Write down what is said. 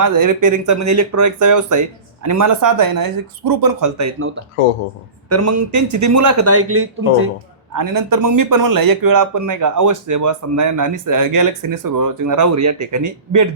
माझा रिपेअरिंगचा म्हणजे इलेक्ट्रॉनिकचा व्यवसाय आहे आणि मला साधा आहे ना स्क्रू पण खोलता येत नव्हता. हो हो हो तर मग त्यांची ती मुलाखत ऐकली तुमची हो. आणि नंतर मग मी पण म्हणलं एक वेळ आपण नाही का अवश्य बुवा समजा यांना गॅलेक्सी निसर्ग राहुरी या ठिकाणी भेट.